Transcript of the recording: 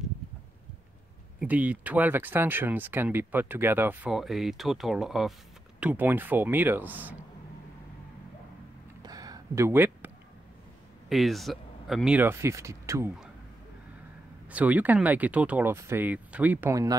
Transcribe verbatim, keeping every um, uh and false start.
The twelve extensions can be put together for a total of two point four meters. The whip is a meter fifty-two. So you can make a total of a three point nine.